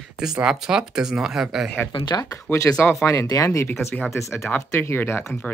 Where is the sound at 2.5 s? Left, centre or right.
Left.